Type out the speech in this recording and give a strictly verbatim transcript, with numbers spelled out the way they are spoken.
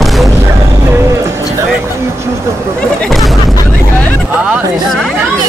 Really good. Ah, you see?